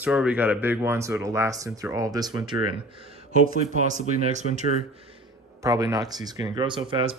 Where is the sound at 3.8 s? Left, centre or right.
Right.